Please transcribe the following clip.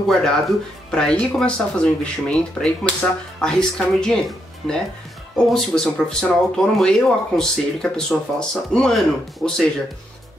Guardado para ir começar a fazer um investimento, para ir começar a arriscar meu dinheiro, né? Ou se você é um profissional autônomo, eu aconselho que a pessoa faça um ano, ou seja,